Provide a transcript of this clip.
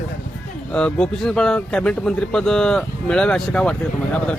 Gopichand Padalkar cabinet मंत्रीपद मिळावे असे काय वाटते का तुम्हाला याबद्दल?